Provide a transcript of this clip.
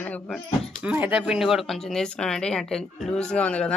మైదా పిండి కూడా కొంచెం తీసుకున్నానండి, అంటే లూజ్గా ఉంది కదా.